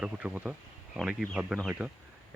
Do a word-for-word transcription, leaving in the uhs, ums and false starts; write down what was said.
ফুটের মতো। অনেকেই ভাববেন হয়তো।